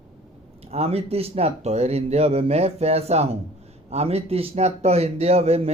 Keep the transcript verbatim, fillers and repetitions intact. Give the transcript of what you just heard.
আমি তৃষ্ণার্ত, এর হিন্দি হবে मैं प्यासा हूँ। আমি তৃষ্ণার্ত, হিন্দি হবে।